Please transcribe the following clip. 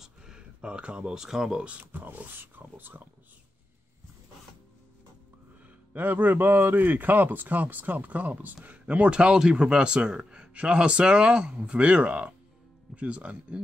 Combos, combos, combos, combos, combos. Everybody, combos, combos, combos, combos. Immortality Professor, Shahasara Vera, which is an